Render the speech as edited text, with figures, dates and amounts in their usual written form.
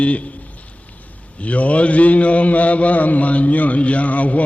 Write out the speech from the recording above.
ယောဇိနောငါးပါးမညွန့်ရံအဝ